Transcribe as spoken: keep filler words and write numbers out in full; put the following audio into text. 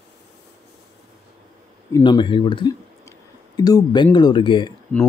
ಇನ್ನೊಮ್ಮೆ ಹೇಳ್ಬಿಡ್ತೀನಿ, ಇದು ಬೆಂಗಳೂರಿಗೆ.